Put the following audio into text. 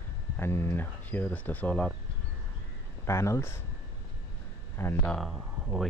And here is the solar panels, and over